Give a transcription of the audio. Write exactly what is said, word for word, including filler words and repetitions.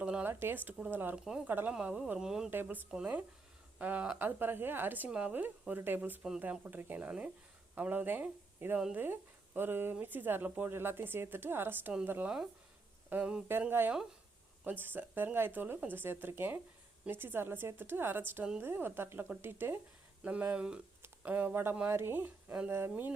போடுறதுனால டேஸ்ட் கூடுதலாக இருக்கும். கடலை மாவு ஒரு மூணு டேபிள் ஸ்பூனு. அது பிறகு அரிசி மாவு ஒரு டேபிள் ஸ்பூன் தான் போட்டிருக்கேன் நான். அவ்வளோதான். இதை வந்து ஒரு மிக்சி ஜாரில் போட்டு எல்லாத்தையும் சேர்த்துட்டு அரைச்சிட்டு வந்துடலாம். பெருங்காயம் கொஞ்சம், பெருங்காயத்தூள் கொஞ்சம் சேர்த்துருக்கேன். மிக்சி ஜாரில் சேர்த்துட்டு அரைச்சிட்டு வந்து ஒரு தட்டில் கொட்டிட்டு நம்ம வடை மாதிரி அந்த மீன்.